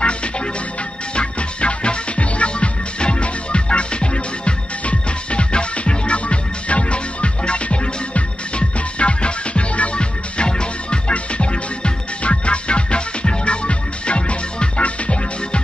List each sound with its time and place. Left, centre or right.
1.1 s music: left